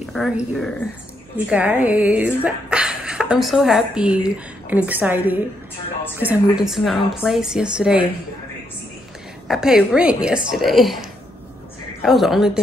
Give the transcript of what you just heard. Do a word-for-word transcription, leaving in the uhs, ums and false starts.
We are here. You guys, I'm so happy and excited because I moved into my own place yesterday. I paid rent yesterday. That was the only thing.